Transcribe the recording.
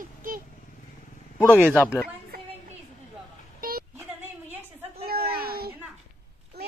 पुढं घ्यायचं आपल्याला. 170 बाबा. इथं नाही, मग 170 आहे ना.